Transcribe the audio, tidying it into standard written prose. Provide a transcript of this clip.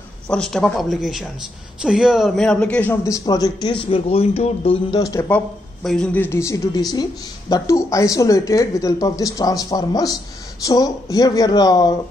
For step up applications. So here our main application of this project is we are going to doing the step up by using this DC to DC, the two isolated with the help of these transformers. So here we are